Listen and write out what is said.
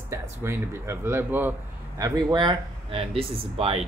That's going to be available everywhere, and this is by